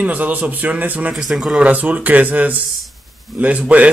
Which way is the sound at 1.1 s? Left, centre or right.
Centre.